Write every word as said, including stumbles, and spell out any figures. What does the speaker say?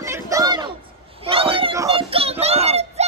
McDonald's! No, Nico, no.